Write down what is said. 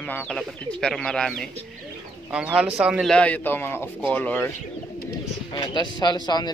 Mga kalapatids, pero marami. Halos sa kanila, ito mga off color. Tapos halos sa kanila.